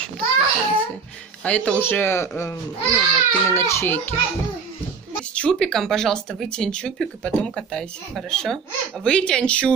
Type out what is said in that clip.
Квитанции. А это уже ну, вот именно чеки. С чупиком, пожалуйста, вытянь чупик и потом катайся, хорошо? Вытянь чупик.